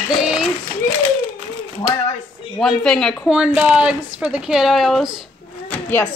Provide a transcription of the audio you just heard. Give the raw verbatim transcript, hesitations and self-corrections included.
These. One thing of corn dogs for the kiddos. Yes.